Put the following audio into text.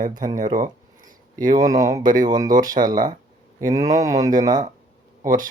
ಧನ್ಯರು. ಇವನು ಬರೀ ಒಂದು ವರ್ಷ ಅಲ್ಲ, ಇನ್ನೂ ಮುಂದಿನ ವರ್ಷ.